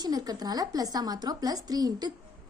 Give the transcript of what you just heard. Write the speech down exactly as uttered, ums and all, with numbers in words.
இருக்கிறதுனால பிளஸ்ஸாக மாத்திரம் plus three into.